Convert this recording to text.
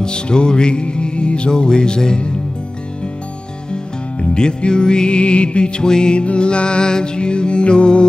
Stories always end. And if you read between the lines, you know.